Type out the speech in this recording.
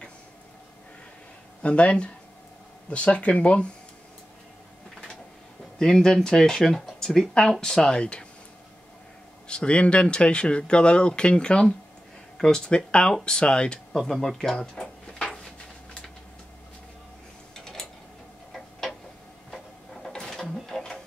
And then the second one, the indentation to the outside. So the indentation has got a little kink on, goes to the outside of the mudguard.